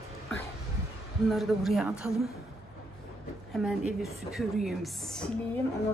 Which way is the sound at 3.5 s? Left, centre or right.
Centre.